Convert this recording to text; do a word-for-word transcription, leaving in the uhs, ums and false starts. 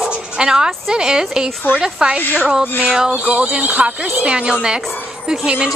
And Austin is a four to five year old male golden Cocker Spaniel mix who came into